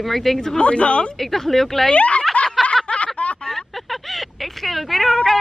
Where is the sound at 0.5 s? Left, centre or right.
Left.